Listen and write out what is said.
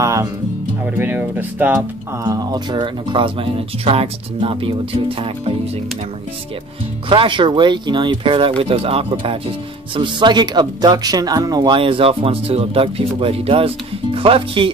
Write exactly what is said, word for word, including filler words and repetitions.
Um, I would have been able to stop uh, Ultra Necrozma in its tracks to not be able to attack by using Memory Skip. Crasher Wake, you know, you pair that with those Aqua Patches. Some Psychic Abduction. I don't know why Azelf wants to abduct people, but he does. Klefki.